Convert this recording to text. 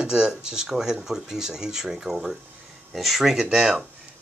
To just go ahead and put a piece of heat shrink over it and shrink it down.